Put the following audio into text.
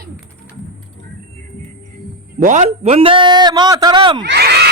বল বন্দে মাতরম।